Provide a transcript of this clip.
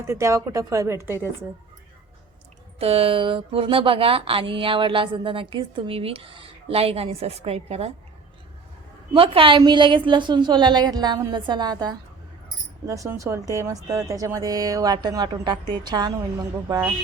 ते तेव्हा कुठं फळ भेटतंय त्याचं. तर पूर्ण बघा आणि आवडला असेल तर नक्कीच तुम्ही बी लाईक आणि सबस्क्राईब करा. मग काय, मी लगेच लसूण सोलायला घेतला. म्हणलं चला आता लसूण सोलते मस्त, त्याच्यामध्ये वाटण वाटून टाकते, छान होईल मग भोपळा.